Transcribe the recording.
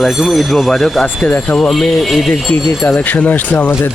আলাইকুম, ঈদ মোবারক। আজকে দেখাবো আমি ঈদের কী কী কালেকশন আসলো আমাদের।